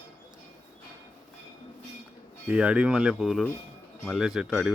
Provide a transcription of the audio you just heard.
ఈ అడవి మల్లె పూలు, మల్లె చెట్టు అడవి.